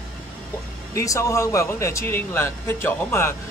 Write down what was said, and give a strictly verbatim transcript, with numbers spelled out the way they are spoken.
Đi sâu hơn vào vấn đề cheating là cái chỗ mà.